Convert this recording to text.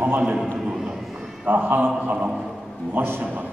མ་སླེབས་པའི་ཁ་ཐུག་ལ་ད་ཧ་ལམ་ཧ་ལམ་ངོ་ཤེས་པ།